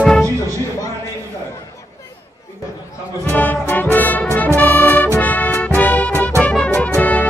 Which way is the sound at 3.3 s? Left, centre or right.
Left.